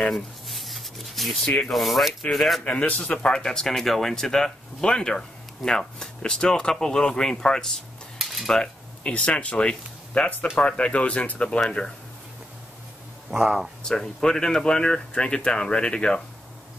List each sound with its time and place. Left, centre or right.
0.1 s a sound: centre
1.7 s speech: centre
2.6 s speech: left
8.2 s cutlery: centre
9.0 s speech: left
13.3 s speech: centre
13.8 s speech: centre